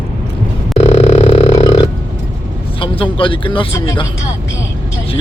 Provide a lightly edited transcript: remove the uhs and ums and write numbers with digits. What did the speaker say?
삼성까지 끝났습니다.